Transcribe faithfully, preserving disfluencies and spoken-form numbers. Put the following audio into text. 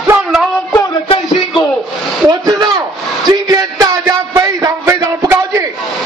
让劳工过得更辛苦。我知道今天大家非常非常的不高兴。